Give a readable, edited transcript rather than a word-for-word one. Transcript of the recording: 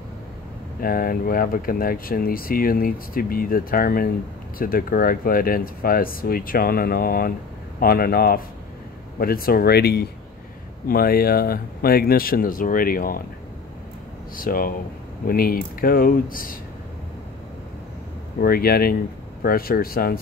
And we have a connection. ECU needs to be determined to the correctly identify switch on and on, on and off. But it's already, my ignition is already on. So we need codes. We're getting pressure sensor.